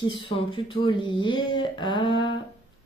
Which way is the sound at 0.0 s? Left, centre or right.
Centre.